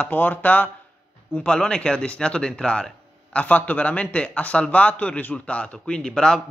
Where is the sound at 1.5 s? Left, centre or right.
Centre.